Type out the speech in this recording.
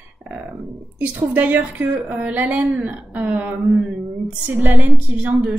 Il se trouve d'ailleurs que la laine, c'est de la laine qui vient de